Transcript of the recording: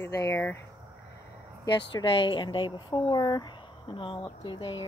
There yesterday and day before, and all up through there.